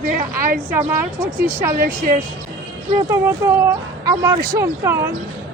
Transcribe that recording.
আজ আমার 25 সালের শেষ। প্রথমত আমার সন্তান।